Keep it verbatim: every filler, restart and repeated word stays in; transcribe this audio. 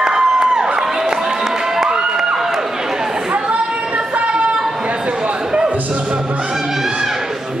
I love you, Josiah! Yes, it was. This is for the seniors.